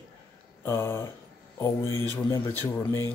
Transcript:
Always remember to remain